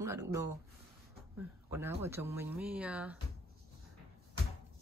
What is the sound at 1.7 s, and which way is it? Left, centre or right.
Speech, centre.